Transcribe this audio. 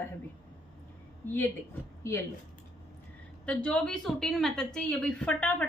है भी। ये देखो, ये लो। तो जो भी सूट इनमें तै चाहिए भाई, फटाफट।